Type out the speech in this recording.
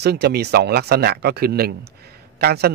ซึ่งจะมี 2 ลักษณะก็คือ 1. การเสน